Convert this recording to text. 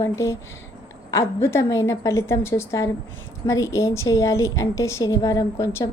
అంటే అద్భుతమైన ఫలితం చూస్తారు. మరి ఏం చేయాలి అంటే శనివారం కొంచెం.